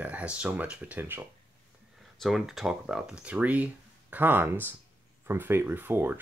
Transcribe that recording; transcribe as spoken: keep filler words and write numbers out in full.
That has so much potential. So I wanted to talk about the three cons from Fate Reforged.